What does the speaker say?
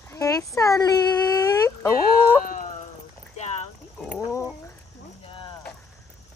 Hey, Sally. Oh. Down. Oh. No.